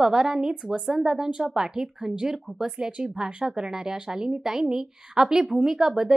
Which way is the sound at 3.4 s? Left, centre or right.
Centre.